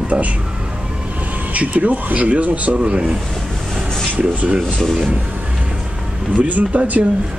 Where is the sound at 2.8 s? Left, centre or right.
Right.